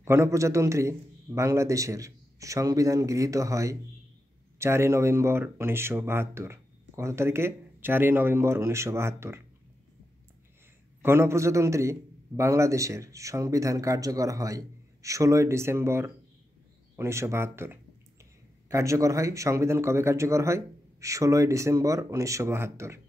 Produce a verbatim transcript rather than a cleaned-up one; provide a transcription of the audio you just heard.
গণপ্রজাতন্ত্রী বাংলাদেশের সংবিধান গৃহীত হয় চারই নভেম্বর উনিশশো বাহাত্তর। কত তারিখে? চারই নভেম্বর উনিশশো বাহাত্তর। গণপ্রজাতন্ত্রী বাংলাদেশের সংবিধান কার্যকর হয় ষোলোই ডিসেম্বর উনিশশো বাহাত্তর। কার্যকর হয়, সংবিধান কবে কার্যকর হয়? ষোলোই ডিসেম্বর উনিশশো বাহাত্তর।